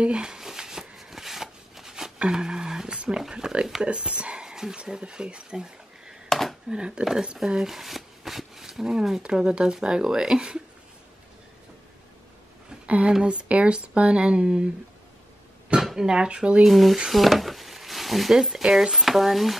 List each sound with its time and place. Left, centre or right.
0.0 s shuffling cards: right
2.1 s a sound: centre
2.9 s speech: right
6.2 s a sound: centre
6.7 s speech: right
7.4 s shuffling cards: centre
9.2 s speech: right
12.8 s a sound: right
13.2 s speech: right
15.8 s speech: centre; by 16.6 s right
16.6 s speech: centre
17.1 s a sound: centre
18.8 s speech: centre